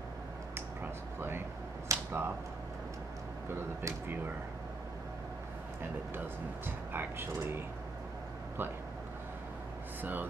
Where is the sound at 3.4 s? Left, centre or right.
Right.